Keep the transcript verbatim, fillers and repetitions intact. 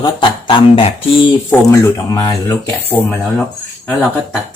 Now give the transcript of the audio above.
ก็ตัดตามแบบที่โฟมมันหลุดออกมาหรือเราแกะโฟมมาแล้วแล้วแล้วเราก็ตัด